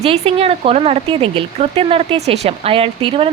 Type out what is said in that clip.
ജയ്സിംഗാണ് കൊല നടത്തിയതെങ്കിൽ കൃത്യം നടത്തിയ ശേഷം അയാൾ